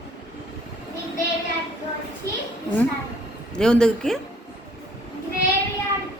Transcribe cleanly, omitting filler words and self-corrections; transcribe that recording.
నీ గ్రేవ్ యార్డ్కి వచ్చి ఇస్తాను. దేవుని దగ్గరికి. Grave yard.